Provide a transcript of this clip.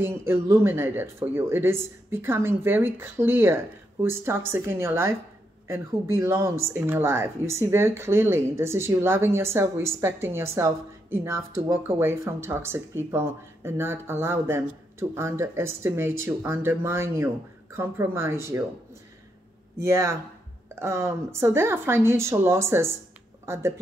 Being illuminated for you. It is becoming very clear who is toxic in your life and who belongs in your life. You see very clearly, this is you loving yourself, respecting yourself enough to walk away from toxic people and not allow them to underestimate you, undermine you, compromise you. Yeah. So there are financial losses at the